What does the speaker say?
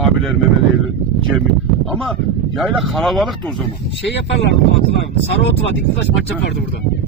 Abiler, Mehmet Ali, Cemil. Ama yayla kalabalıktı o zaman. Şey yaparlardı bu hatırlarım. Sarı Otla Dikilitaş maç yapardı burada.